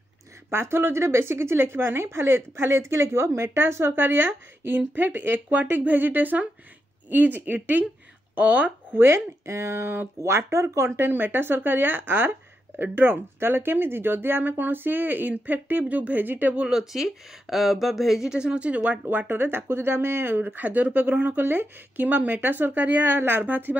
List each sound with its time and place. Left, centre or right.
0.5 s a woman's voice: right
8.9 s speech: right
10.1 s speech: right
10.9 s speech: right
16.5 s speech: centre
18.3 s a woman's voice: centre
19.0 s speech: right
21.3 s speech: right
22.0 s speech: right